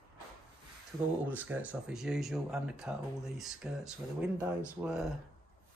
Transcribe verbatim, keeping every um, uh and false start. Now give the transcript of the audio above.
Took all, all the skirts off as usual, undercut all the skirts where the windows were.